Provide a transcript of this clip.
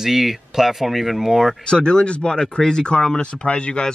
Z platform even more. So Dylan just bought a crazy car. I'm gonna surprise you guys.